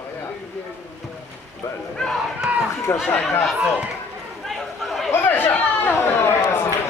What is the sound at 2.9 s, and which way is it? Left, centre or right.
Speech, left.